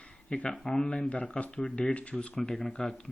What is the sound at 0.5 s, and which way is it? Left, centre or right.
Speech, centre.